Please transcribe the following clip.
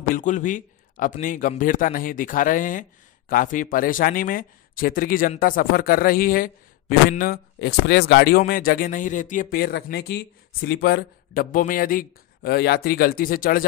बिल्कुल भी अपनी गंभीरता नहीं दिखा रहे हैं। काफ़ी परेशानी में क्षेत्र की जनता सफ़र कर रही है। विभिन्न एक्सप्रेस गाड़ियों में जगह नहीं रहती है पैर रखने की। स्लीपर डब्बों में यदि यात्री गलती से चढ़।